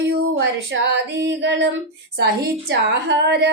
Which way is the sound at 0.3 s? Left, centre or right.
Right.